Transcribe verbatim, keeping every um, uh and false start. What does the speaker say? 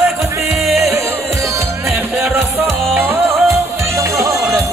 คนดี แนบแต่เราสองต้องรอ